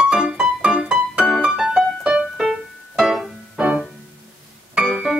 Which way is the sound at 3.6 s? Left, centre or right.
Centre.